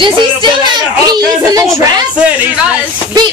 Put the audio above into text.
Does he still have bees in the trap? Said Sure does.